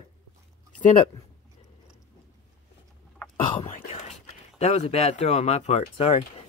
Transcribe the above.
Stand up. Oh my gosh. That was a bad throw on my part. Sorry.